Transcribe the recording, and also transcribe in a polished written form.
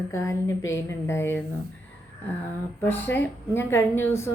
കാലിന് പെയിൻ ഉണ്ടായിരുന്നു. പക്ഷേ ഞാൻ കഴിഞ്ഞ ദിവസം.